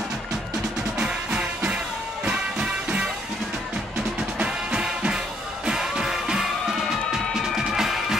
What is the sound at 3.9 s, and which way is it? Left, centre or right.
Music, right.